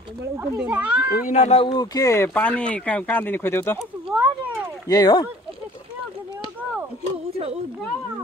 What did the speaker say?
ऊ यिनीहरूलाई ऊ के पानी कहाँ कहाँ दिने खोज्यौ त? It's water. यही हो। If it's filled, then it'll go.